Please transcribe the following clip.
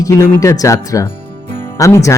Kilometre যাত্রা। আমি জানি।